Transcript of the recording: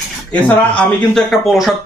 এছাড়া আমি কিন্তু একটা পোলো শার্ট।